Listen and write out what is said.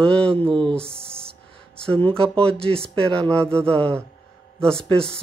Anos. Você nunca pode esperar nada das pessoas.